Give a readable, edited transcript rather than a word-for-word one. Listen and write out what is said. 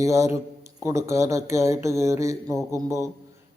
അംഗീകാരം കൊടുക്കാനൊക്കെ ആയിട്ട് കയറി നോക്കുമ്പോൾ.